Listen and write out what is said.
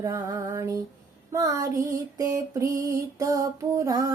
મારી તે પ્રીત પુરાણી.